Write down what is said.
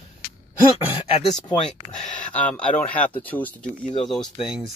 At this point, I don't have the tools to do either of those things.